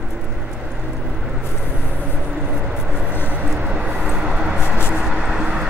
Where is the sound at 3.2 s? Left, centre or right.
Right.